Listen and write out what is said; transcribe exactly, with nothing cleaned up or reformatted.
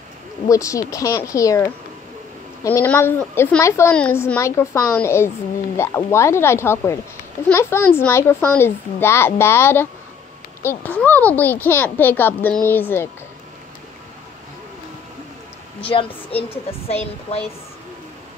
Which you can't hear. I mean, if my phone's microphone is that, why did I talk weird? If my phone's microphone is that bad, it probably can't pick up the music. Jumps into the same place.